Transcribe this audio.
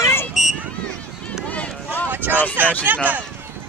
Watch your Oh, no, she's not.